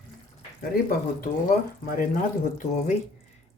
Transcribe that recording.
Риба готова, маринад готовий.